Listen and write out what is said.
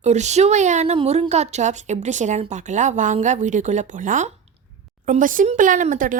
ஒரு சுவையான முருங்காய் சாப்ஸ் எப்படி செய்யலான்னு பார்க்கலாம். வாங்க வீடியோக்குள்ளே போகலாம். ரொம்ப சிம்பிளான மெத்தடில்.